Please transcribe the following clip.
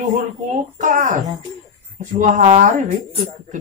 Luhur kulkas. 2 hari, Rip.